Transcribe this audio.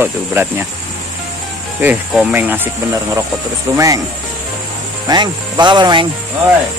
Tuh beratnya. Komeng asik bener ngerokok terus lu, Meng. Meng, apa kabar, Meng? Oi.